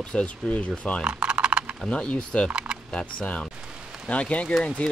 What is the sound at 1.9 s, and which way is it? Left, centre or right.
Speech, centre.